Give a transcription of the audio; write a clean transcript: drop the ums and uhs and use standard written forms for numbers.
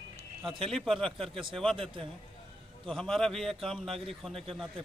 हथेली पर रख करके सेवा देते हैं, तो हमारा भी एक आम नागरिक होने के नाते।